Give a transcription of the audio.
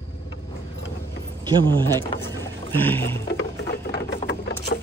Come on.